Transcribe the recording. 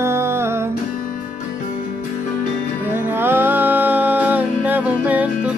And I never meant to.